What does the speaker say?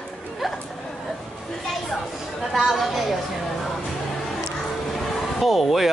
应该有。那大家都变有钱人了。哦，我也。